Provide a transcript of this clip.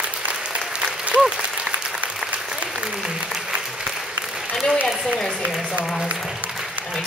Thank you. I knew we had singers here, so I was like, let me